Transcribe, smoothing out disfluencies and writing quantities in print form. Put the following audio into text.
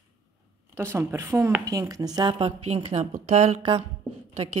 To są perfumy, piękny zapach, piękna butelka. Takie.